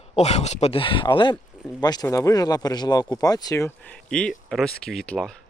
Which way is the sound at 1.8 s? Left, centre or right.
Left.